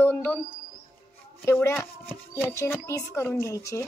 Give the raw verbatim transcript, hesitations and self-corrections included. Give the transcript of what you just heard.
दोन दोन एवढ्या याचे ना पीस करून घ्यायचे.